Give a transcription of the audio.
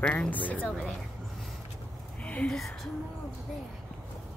Burns. It's over there. And there's two more over there.